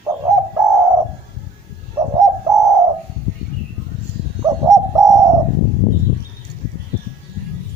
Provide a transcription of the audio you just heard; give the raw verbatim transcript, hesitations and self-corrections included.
(no speech)